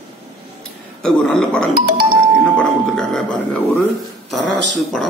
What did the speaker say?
அது ஒரு நல்ல படம் கொடுத்துருக்காங்க. என்ன படம் கொடுத்துருக்காங்க பாருங்க, ஒரு தராசு படம்.